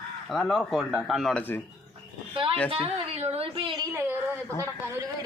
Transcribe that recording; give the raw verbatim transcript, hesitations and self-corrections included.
അത് നല്ല ഉറക്കമുണ്ടാ കണ്ണുടച്ച്. ഇപ്പൊ ഭയങ്കര വീടിനോട് ഒരു പേടിയില്ല, കേറി വന്നിപ്പോ കിടക്കാൻ ഒരു.